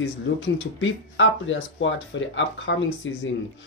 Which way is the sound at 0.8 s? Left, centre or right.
Left.